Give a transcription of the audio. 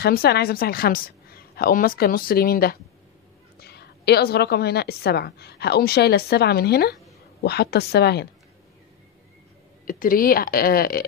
5، أنا عايزه امسح الخمسة، هقوم ماسكه النص اليمين ده. إيه أصغر رقم هنا؟ السبعة. هقوم شايله السبعة من هنا وحاطه السبعة هنا. ال three.